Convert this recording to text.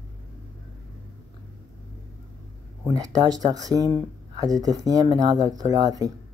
ونحتاج تقسيم عدد 2 من هذا الثلاثي.